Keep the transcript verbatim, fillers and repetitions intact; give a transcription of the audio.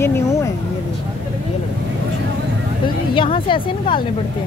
ये न्यू है, ये देखो। तो यहाँ से ऐसे निकालने पड़ते हैं।